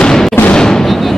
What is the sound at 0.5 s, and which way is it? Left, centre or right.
Fireworks, left.